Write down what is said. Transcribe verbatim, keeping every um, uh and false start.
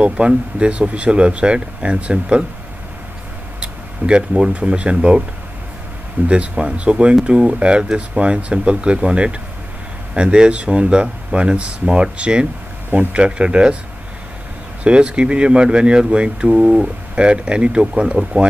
Open this official website and simple get more information about this coin. So going to add this coin, simple click on it, and there is shown the Binance Smart Chain contract address. So just keep in your mind when you are going to add any token or coin.